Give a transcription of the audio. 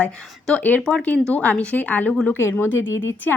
তো এরপর কিন্তু আমি সেই আলুগুলোকে এর মধ্যে দিয়ে দিচ্ছি।